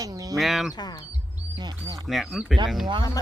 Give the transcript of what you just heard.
แม่น ค่ะ เนี่ย เนี่ยมันเป็นหยัง จับหัวมัน